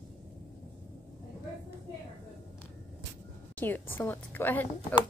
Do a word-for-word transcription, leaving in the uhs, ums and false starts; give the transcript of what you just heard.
Cute. So let's go ahead and open.